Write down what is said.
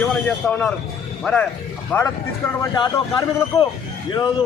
జీవనం చేస్తూ ఉన్నారు. మరి భారత్ తీసుకున్నటువంటి ఆటో కార్మికులకు ఈరోజు.